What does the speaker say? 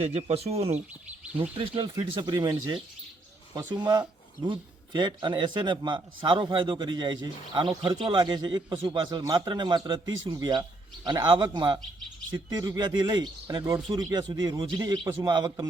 જે પશુઓનું nutritional feed supplement છે, પશુમાં દૂધ, ફેટ અને એસએનએફમાં સારો ફાયદો કરી જાય છે. આનો ખર્ચો લાગે છે એક પશુ પાછળ માત્ર ને માત્ર 30 રૂપિયા અને આવકમાં 70 રૂપિયાથી લઈ અને 150 રૂપિયા સુધી રોજની એક પશુમાં આવક તમને.